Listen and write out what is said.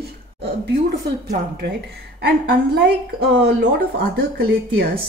A beautiful plant, right? And unlike a lot of other Calatheas,